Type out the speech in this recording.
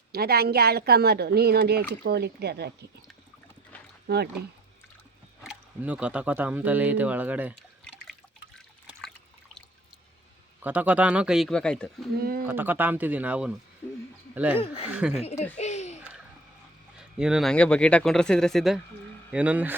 ಅದು ಹಂಗೆ ಅಳ್ಕಂಬದು, ನೀನೊಂದು ಏಟಿ ಕೋಲಿಕ್ದೆ ಅದಕ್ಕೆ ನೋಡಿ. ಇನ್ನೂ ಕೊತ ಕೊತ ಅಂತಲೇ ಐತೆ ಒಳಗಡೆ. ಕೊತ ಕೊತ ಅನ್ನೋ ಕೈ ಇಕ್ಬೇಕಾಯ್ತು. ಕೊತ ಕೊತ ಅಂತಿದ್ವಿ ನಾವು ಅಲ್ಲೇ. ಇವನು ನಂಗೆ ಬಕೆಟ್ ಹಾಕೊಂಡ್ರೆ ಸಿದ್ರ ಸಿದ್ದ ಇವನನ್ನ.